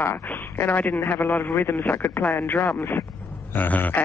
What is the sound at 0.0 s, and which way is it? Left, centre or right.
Speech, left.